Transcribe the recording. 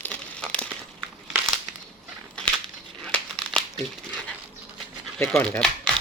ไปก่อนครับ